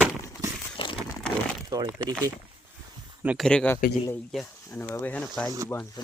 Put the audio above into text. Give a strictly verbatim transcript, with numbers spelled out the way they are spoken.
તો સોળી ફરી ગઈ અને ઘરે કાકાજી લઈ ગયા. અને હવે છે ને ભાજી બંધ.